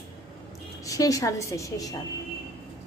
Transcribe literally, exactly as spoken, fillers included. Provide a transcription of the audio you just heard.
সেই স্বাদ হয়েছে, সেই স্বাদ।